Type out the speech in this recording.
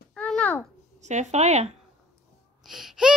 Oh no. Say fire.